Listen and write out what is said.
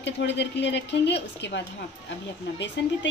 थोड़ी देर के लिए रखेंगे। उसके बाद हम अभी अपना बेसन भी।